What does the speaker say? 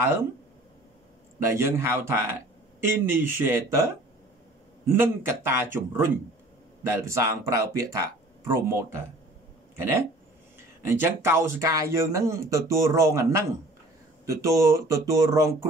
មដែលយើងហៅថា initiator និងកត្តាជំរុញ ដែលភាសាប្រើពាក្យថា promoter ឃើញទេ? អញ្ចឹងកោសិកាយើងហ្នឹងទទួលរងអាហ្នឹង ទទួលរង។